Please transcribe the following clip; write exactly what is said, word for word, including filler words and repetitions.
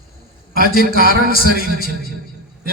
આ જે કારણ શરીર છે.